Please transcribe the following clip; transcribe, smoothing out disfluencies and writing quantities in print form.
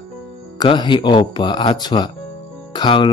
Ka heih awpa a chhuah, kho.